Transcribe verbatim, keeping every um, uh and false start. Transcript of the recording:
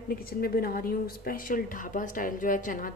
अपने किचन में बना रही हूँ स्पेशल ढाबा स्टाइल जो है चना।